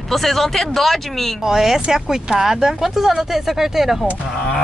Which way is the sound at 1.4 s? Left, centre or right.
Centre.